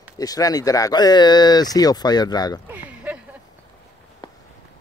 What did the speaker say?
És Reni drága. Sea of Fire drága.